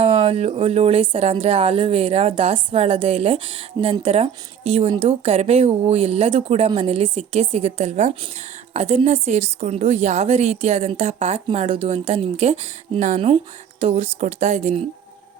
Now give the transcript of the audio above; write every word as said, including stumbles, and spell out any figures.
ಲೋಳೆ ಸರ ಅಂದರೆ ಆಲೋವೇರಾ, ದಾಸವಾಳದ ಎಲೆ, ನಂತರ ಈ ಒಂದು ಕರಿಬೇವು ಹೂವು ಎಲ್ಲದೂ ಕೂಡ ಮನೇಲಿ ಸಿಕ್ಕೇ ಸಿಗುತ್ತಲ್ವ, ಅದನ್ನು ಸೇರಿಸ್ಕೊಂಡು ಯಾವ ರೀತಿಯಾದಂತಹ ಪ್ಯಾಕ್ ಮಾಡೋದು ಅಂತ ನಿಮಗೆ ನಾನು ತೋರಿಸ್ಕೊಡ್ತಾ ಇದ್ದೀನಿ.